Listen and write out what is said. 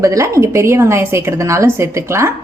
பதிலாக நீங்கள் பெரிய வெங்காயம் சேர்க்கறதுனாலும் சேர்த்துக்கலாம்.